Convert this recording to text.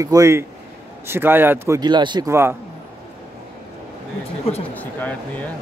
कोई शिकायत, कोई गिला शिकवा? कुछ शिकायत नहीं है।